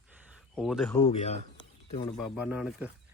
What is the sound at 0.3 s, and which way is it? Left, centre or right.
Speech, centre.